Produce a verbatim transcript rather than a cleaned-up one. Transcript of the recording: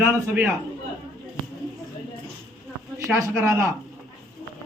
ವಿಧಾನಸಭೆಯ ಶಾಸಕರಾದ.